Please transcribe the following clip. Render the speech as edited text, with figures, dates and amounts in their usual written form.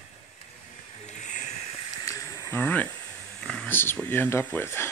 All right, this is what you end up with.